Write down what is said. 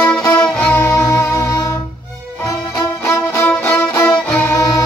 (no speech)